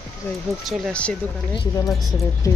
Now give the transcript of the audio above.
যাই হোক, চলে আসছি দোকানে। খিদা লাগছে।